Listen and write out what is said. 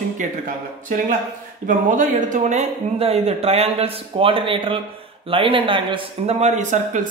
கேட்டிருக்காங்க. சரிங்களா? இப்போ முதல் எடுத்தவொடனே இந்த இது triangles, quadrilateral, line and angles, இந்த மாதிரி சர்க்கிள்ஸ்.